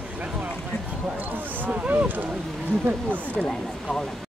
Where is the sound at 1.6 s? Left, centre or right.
Right.